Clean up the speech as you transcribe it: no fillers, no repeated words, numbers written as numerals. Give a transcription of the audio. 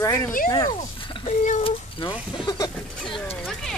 Riding with Max. No. No?